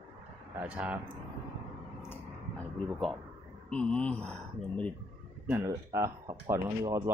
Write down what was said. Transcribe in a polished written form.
ตาช้าง อันนี้ประกอบ ยังไม่ได้ นั่นเลยอ่ะพักผ่อนรอ